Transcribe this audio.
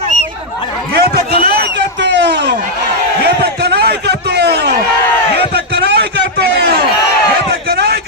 గీతక్క నాయకత్వం, గీతక్క నాయకత్వం, గీతక్క నాయకత్వం, గీతక్క నాయకత్వం.